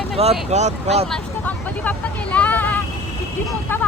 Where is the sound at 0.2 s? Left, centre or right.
Centre.